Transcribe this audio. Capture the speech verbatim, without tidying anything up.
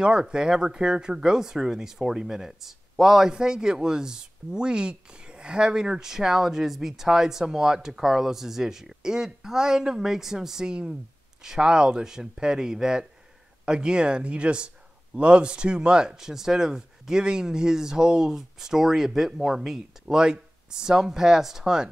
Arc they have her character go through in these forty minutes. While I think it was weak having her challenges be tied somewhat to Carlos's issue, it kind of makes him seem childish and petty that, again, he just loves too much instead of giving his whole story a bit more meat. Like some past Hunt.